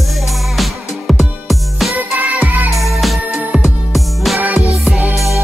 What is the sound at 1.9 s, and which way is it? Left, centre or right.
Music, right.